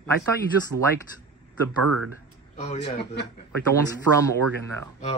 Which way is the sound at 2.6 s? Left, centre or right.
Left.